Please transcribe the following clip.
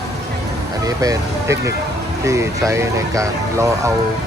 อันนี้เป็นเทคนิคที่ใช้ในการรอเอา